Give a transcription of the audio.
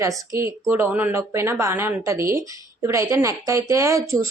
డ్రెస్కి ఎక్కువ డౌన్ ఉండకపోయినా బాగానే ఉంటుంది. ఇప్పుడైతే నెక్ అయితే.